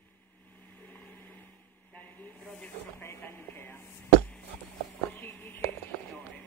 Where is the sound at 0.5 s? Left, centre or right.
Left.